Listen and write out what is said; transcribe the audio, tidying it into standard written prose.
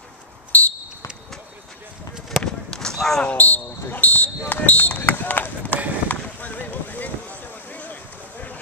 Oh.